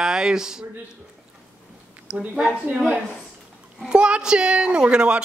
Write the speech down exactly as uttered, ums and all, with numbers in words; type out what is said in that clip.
Guys. We're just, what are you guys doing? Watching! We're gonna watch.